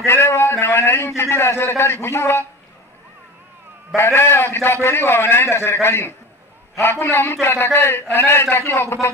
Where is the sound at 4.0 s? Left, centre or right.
Left.